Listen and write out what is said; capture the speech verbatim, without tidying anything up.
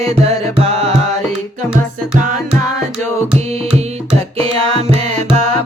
दरबार इक मस्ताना जोगी, तकिया मैं।